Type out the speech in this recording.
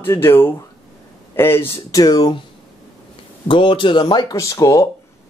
To do is to go to the microscope.